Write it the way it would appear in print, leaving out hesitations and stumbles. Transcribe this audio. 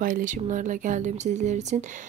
Paylaşımlarla geldim sizler için.